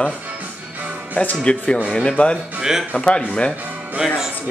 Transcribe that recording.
Huh? That's a good feeling, isn't it, bud? Yeah. I'm proud of you, man. Thanks.